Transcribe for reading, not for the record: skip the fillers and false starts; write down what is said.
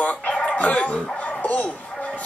Hey. Ooh.